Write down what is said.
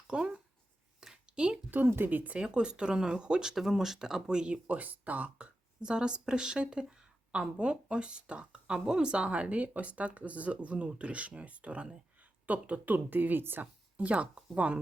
І тут дивіться, якою стороною хочете, ви можете або її ось так зараз пришити, або ось так, або взагалі ось так з внутрішньої сторони. Тобто тут дивіться, як вам.